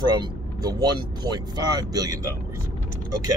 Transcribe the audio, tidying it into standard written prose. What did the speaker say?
From the $1.5 billion. Okay.